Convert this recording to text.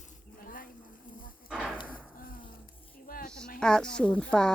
อสูรฟ้า